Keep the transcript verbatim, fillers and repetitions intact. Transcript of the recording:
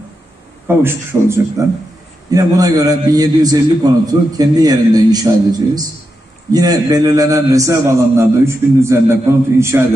Kavuşmuş olacaklar. Yine buna göre bin yedi yüz elli konutu kendi yerinde inşa edeceğiz. Yine belirlenen rezerv alanlarda üç binin üzerinde konut inşa